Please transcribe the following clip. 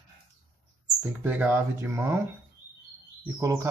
Tem que pegar a ave de mão e colocar.